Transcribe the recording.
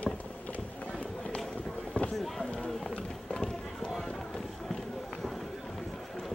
すぐ金ある。